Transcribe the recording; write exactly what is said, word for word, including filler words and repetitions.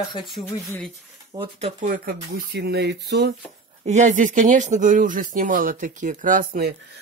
Я хочу выделить вот такое, как гусиное яйцо. Я здесь, конечно, говорю, уже снимала такие красные.